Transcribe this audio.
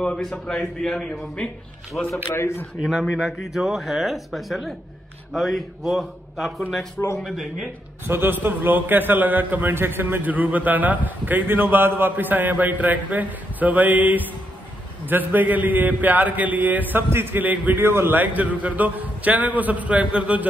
अभी सरप्राइज दिया नहीं है मम्मी, वो सरप्राइज इना मीना की जो है स्पेशल है, अभी वो आपको नेक्स्ट व्लॉग में देंगे। सो दोस्तों व्लॉग कैसा लगा कमेंट सेक्शन में जरूर बताना। कई दिनों बाद वापस आए हैं भाई ट्रैक पे, तो भाई जज्बे के लिए, प्यार के लिए, सब चीज के लिए एक वीडियो को लाइक जरूर कर दो, चैनल को सब्सक्राइब कर दो।